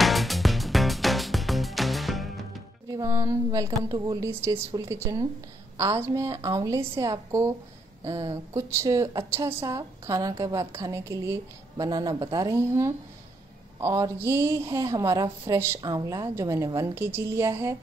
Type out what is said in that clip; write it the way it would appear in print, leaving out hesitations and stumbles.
Everyone, welcome to Goldie's tasteful kitchen. आज मैं आंवले से आपको कुछ अच्छा सा खाना के बाद खाने के लिए बनाना बता रही हूँ। और ये है हमारा फ्रेश आंवला जो मैंने 1 kg लिया है।